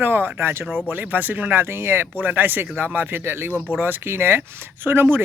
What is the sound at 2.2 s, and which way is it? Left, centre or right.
Speech, right.